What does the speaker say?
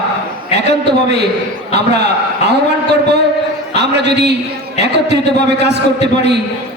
একান্তভাবে আমরা আহ্বান করব। আমরা যদি একত্রিতভাবে কাজ করতে পারি।